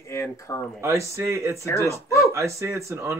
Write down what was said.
And caramel. I say it's Caramel. I say it's an